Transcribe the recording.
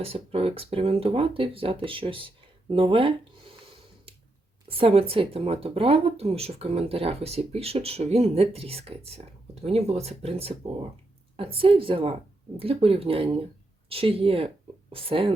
Проекспериментувати, взяти щось нове. Саме цей томат обрала, тому що в коментарях усі пишуть, що він не тріскається. От мені було це принципово. А цей взяла для порівняння, чи є сенс.